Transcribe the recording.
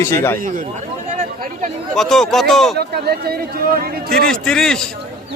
গাই। কত কত? 30 30।